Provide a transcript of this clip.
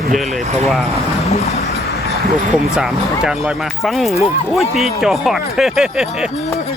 เยอะเลยเพราะว่า ลูกคมสามอาจารย์ลอยมา ฟังลูกอุ้ยตีจอด